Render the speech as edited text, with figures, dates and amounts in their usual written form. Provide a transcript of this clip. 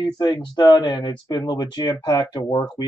Things done, and it's been a little bit jam-packed at work. We